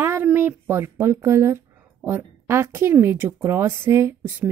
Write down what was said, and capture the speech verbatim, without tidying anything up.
में purple colour और आखिर में जो क्रॉस है उसमें।